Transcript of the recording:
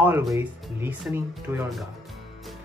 Always listening to your gut.